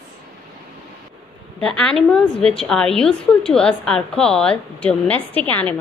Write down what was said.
The animals which are useful to us are called domestic animals.